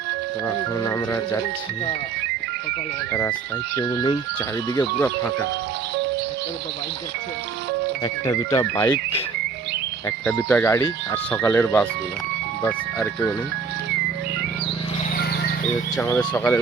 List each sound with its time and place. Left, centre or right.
0.4 s speech: centre
3.1 s speech: centre
4.9 s speech: centre
8.0 s speech: centre
10.1 s speech: centre
15.1 s a sound: left
16.0 s speech: centre